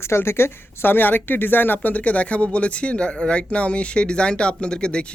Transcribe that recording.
Textile থেকে। So আমি আরেকটি ডিজাইন আপনাদেরকে দেখাবো বলেছি, রাইট now আমি সেই ডিজাইনটা আপনাদেরকে দেখিয়ে।